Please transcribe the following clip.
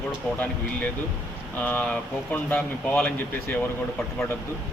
కూడా పోవడానికి వీలు లేదు. పోకుండా మేము పోవాలని చెప్పేసి ఎవరు కూడా పట్టుబడద్దు.